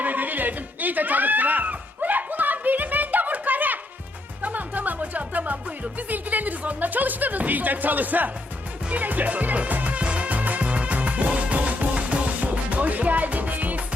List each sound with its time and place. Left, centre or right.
0.0 s music: right